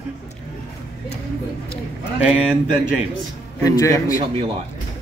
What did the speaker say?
And then James, who definitely helped me a lot.